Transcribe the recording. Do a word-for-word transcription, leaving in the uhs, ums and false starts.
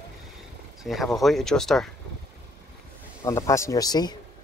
So you have a height adjuster on the passenger seat.